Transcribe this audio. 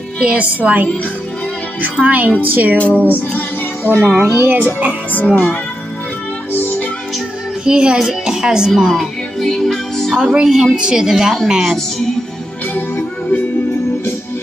He is like trying to, oh no, he has asthma. He has asthma. I'll bring him to the vet med.